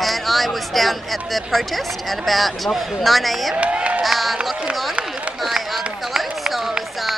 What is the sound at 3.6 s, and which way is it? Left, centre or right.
Crowd, right.